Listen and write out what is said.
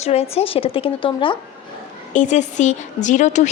রয়েছে, সেটাতে কিন্তু তোমরা HSC 0 two.